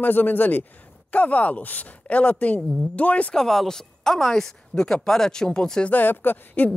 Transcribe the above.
Mais ou menos ali. Cavalos. Ela tem 2 cavalos a mais do que a Parati 1.6 da época e